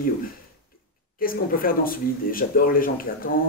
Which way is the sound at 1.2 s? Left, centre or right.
Left.